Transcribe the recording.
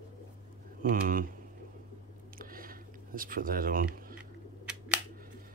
Let's put that on.